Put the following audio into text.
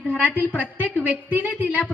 घरातील प्रत्येक व्यक्तीने तिला.